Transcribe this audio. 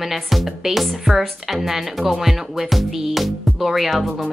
Base first and then go in with the L'Oreal Voluminous.